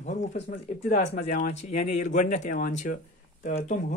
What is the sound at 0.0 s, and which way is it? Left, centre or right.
Speech, left.